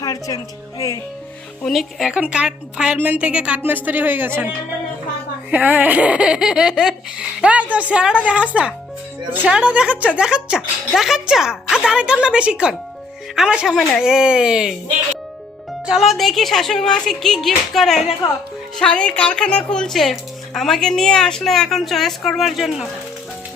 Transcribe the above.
Change. এই উনি এখন কাঠ ফায়ারম্যান থেকে কাঠমিস্ত্রি হয়ে গেছেন। হ্যাঁ। এই তোর চেহারাটা দেখাস না, চেহারাটা দেখাচ্ছ, দেখাচ্ছ, দেখাচ্ছ। আর দাঁড়াইতাম না বেশিক্ষণ আমার সামনে। এই চলো দেখি শাশুড়ি মাকে কি গিফট করে। দেখো শাড়ির কারখানা খুলছে, আমাকে নিয়ে আসলে এখন চয়েস করবার জন্য।